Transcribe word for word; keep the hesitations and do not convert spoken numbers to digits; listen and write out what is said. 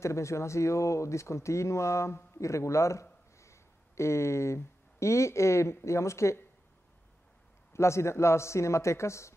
Intervención ha sido discontinua, irregular, eh, y eh, digamos que las, las cinematecas.